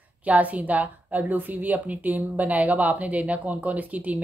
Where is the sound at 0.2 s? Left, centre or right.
Right.